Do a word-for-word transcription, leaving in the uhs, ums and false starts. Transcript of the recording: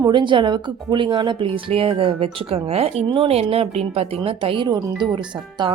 முடிஞ்ச அளவுக்கு கூலிங்கான பிளேஸ்லேயே அதை வச்சுக்கோங்க. இன்னொன்று என்ன அப்படின்னு பார்த்தீங்கன்னா, தயிர் வந்து ஒரு சத்தான.